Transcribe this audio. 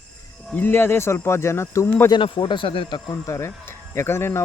ಇಲ್ಲಿ ಆದರೆ ಸ್ವಲ್ಪ ಜನ, ತುಂಬ ಜನ ಫೋಟೋಸ್ ಆದರೆ ತಕ್ಕೊತಾರೆ. ಯಾಕಂದರೆ ನಾವು.